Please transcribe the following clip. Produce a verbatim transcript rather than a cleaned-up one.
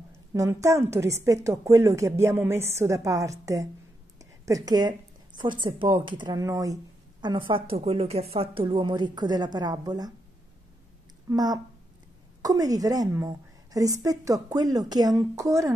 Non tanto rispetto a quello che abbiamo messo da parte, perché forse pochi tra noi hanno fatto quello che ha fatto l'uomo ricco della parabola, ma come vivremmo rispetto a quello che ancora